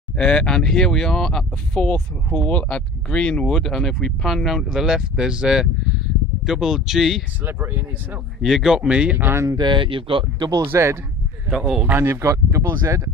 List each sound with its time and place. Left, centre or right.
0.2 s speech: centre
7.4 s speech: right
8.4 s speech: centre
9.3 s speech: right
9.6 s speech: right
10.6 s speech: right
11.4 s speech: centre
11.8 s speech: right